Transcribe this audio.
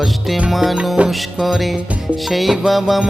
কষ্টে মানুষ করে সেই বাবা।